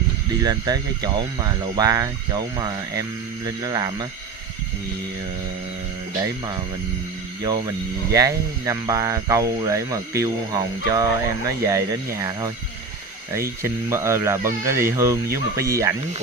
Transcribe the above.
Đi lên tới cái chỗ mà lầu ba, chỗ mà em Linh nó làm á, thì để mà mình vô mình vái năm ba câu để mà kêu hồn cho em nó về đến nhà thôi. Để xin là bưng cái ly hương với một cái di ảnh.